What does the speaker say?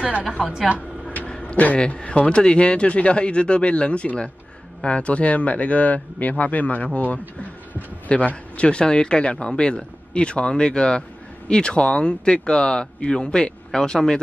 睡了个好觉。对，我们这几天就睡觉一直都被冷醒了，啊，昨天买了个棉花被嘛，然后，对吧？就相当于盖两床被子，一床这个羽绒被，然后上面。